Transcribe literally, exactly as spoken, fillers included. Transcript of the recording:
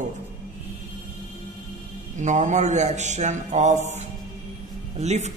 Normal reaction of lift.